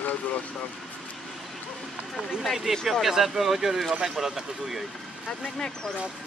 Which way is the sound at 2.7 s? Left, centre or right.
Centre.